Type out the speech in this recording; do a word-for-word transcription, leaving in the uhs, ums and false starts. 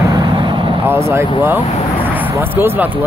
I was like, well, my school's about to